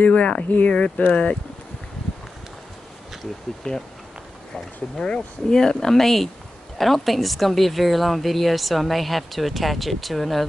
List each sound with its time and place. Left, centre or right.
0.0 s speech: left
3.6 s speech: centre
4.9 s a woman's voice: centre